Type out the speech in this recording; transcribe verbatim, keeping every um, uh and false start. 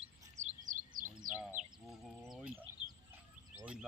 Govinda Govinda Govinda.